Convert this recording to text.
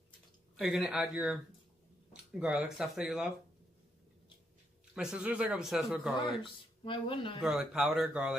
Are you gonna add your garlic stuff that you love? My sister's like obsessed with garlic. Why wouldn't I? Garlic powder, garlic.